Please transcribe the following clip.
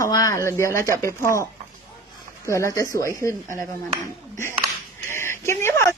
ราะว่าเดี๋ยวเราจะไปพอก เผื่อเราจะสวยขึ้นอะไรประมาณนั้น คลิปนี้พอ